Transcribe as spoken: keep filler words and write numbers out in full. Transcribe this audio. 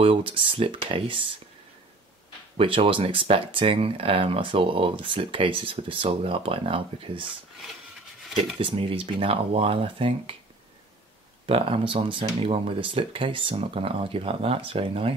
Foiled slipcase, which I wasn't expecting. Um, I thought all the slipcases would have sold out by now because it, this movie's been out a while, I think. But Amazon sent me one with a slipcase, so I'm not gonna argue about that. It's very nice.